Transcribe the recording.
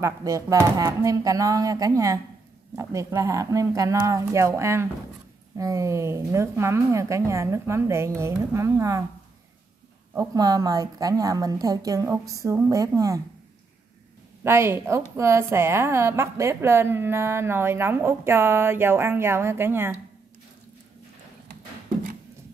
Đặc biệt là hạt nêm cà no nha cả nhà. Đặc biệt là hạt nêm cà no, dầu ăn, nước mắm nha cả nhà, nước mắm đệ nhị, nước mắm ngon. Út Mơ mời cả nhà mình theo chân Út xuống bếp nha. Đây, Út sẽ bắt bếp lên nồi nóng, Út cho dầu ăn vào nha cả nhà.